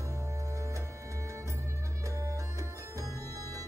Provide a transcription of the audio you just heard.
(no speech)